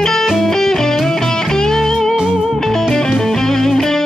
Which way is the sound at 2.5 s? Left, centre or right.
Centre.